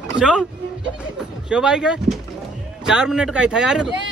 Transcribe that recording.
Show भाई के 4 minute का ही था यार ये तो।